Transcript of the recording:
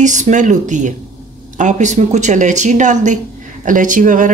Smell होती है। आप इसमें कुछ इलायची डाल दें, इलायची वगैरह।